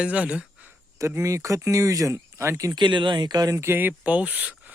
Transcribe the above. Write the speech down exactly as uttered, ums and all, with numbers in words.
झालं तर मी खत नियोजन आणखीन केलेलं नाही, कारण की हे पाऊस.